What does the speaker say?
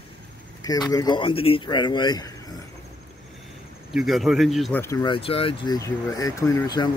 Okay, we're going to go underneath right away. You got hood hinges left and right sides. There's your air cleaner assembly.